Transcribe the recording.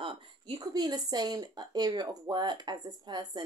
You could be in the same area of work as this person.